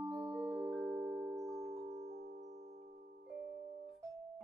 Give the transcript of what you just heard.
(no speech)